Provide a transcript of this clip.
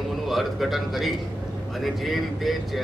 અર્થઘટન કરી અને જે રીતે.